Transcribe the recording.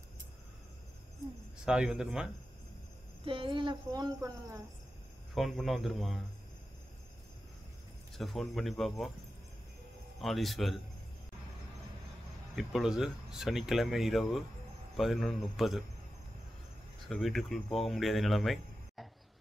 சாவி வந்துடுமா? தெரியல, ஃபோன் பண்ணுங்க. ஃபோன் பண்ணால் வந்துடுமா? சரி, ஃபோன் பண்ணி பார்ப்போம். All is well. இப்பொழுது சனிக்கிழமை இரவு 11:30. ஸோ வீட்டுக்குள் போக முடியாத நிலைமை.